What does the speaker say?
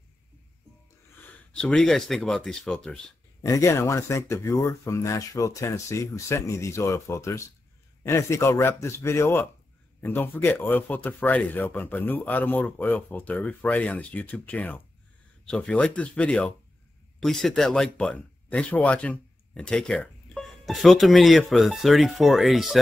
So what do you guys think about these filters? And again, I want to thank the viewer from Nashville, Tennessee, who sent me these oil filters. And I think I'll wrap this video up. And don't forget, Oil Filter Fridays. I open up a new automotive oil filter every Friday on this YouTube channel. So if you like this video, please hit that like button. Thanks for watching, and take care. The filter media for the 3487